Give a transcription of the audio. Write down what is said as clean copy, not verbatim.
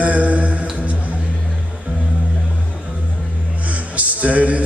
Steady.